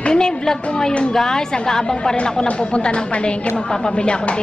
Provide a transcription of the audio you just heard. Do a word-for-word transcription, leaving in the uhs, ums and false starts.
Yun na yung vlog ko ngayon, guys. Nag-aabang pa rin ako na pupunta ng palengke. Magpapabili akong.